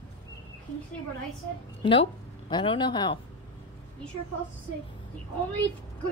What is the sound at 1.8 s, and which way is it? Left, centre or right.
Speech, centre.